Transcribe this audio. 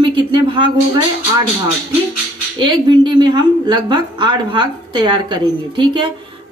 में कितने भाग हो गए? 8 भाग। ठीक, एक भिंडी में हम लगभग 8 भाग तैयार करेंगे। ठीक है।